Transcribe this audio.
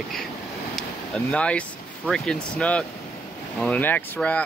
A nice freaking snook on an X-Rap.